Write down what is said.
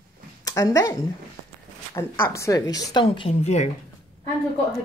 And then an absolutely stonking view. And I've got her.